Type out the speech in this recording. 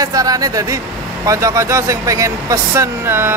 Carane dadi kanca-kanca sing pengen pesen.